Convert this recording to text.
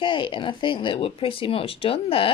Okay, and I think that we're pretty much done there.